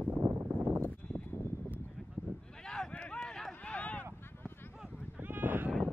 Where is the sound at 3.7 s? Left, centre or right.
Left.